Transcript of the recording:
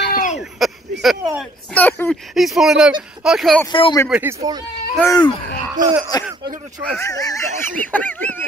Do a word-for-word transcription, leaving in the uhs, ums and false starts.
No! It's all right. No, he's falling over. I can't film him when he's falling. No! I'm going to try and slow you down.